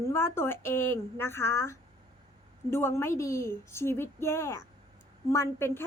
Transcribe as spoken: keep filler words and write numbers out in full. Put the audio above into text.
ว่าตัวเองนะคะ ดวงไม่ดีชีวิตแย่ มันเป็นแค่